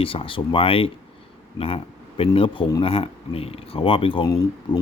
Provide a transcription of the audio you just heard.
สะสมไว้ นะฮะเป็นเนื้อผงนะฮะนี่เขาว่าเป็นของหลวง